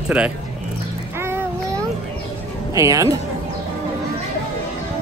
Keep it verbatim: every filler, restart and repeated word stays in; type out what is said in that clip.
Today? I will. And?